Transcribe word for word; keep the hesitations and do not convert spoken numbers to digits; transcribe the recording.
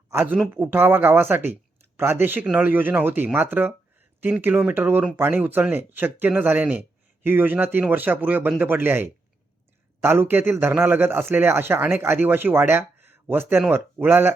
अजनूप उठावा गावासाठी प्रादेशिक नळ योजना होती, मात्र तीन किलोमीटरवरून पाणी उचलणे शक्य न झाल्याने ही योजना तीन वर्षापूर्वी बंद पडली आहे. तालुक्यातील धरणालगत असलेल्या अशा अनेक आदिवासी वाड्या वस्त्यांवर उळाला.